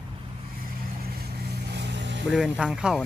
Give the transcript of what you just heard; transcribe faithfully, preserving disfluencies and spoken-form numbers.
บริเวณทางเข้า